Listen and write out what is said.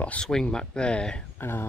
Got a swing back there, and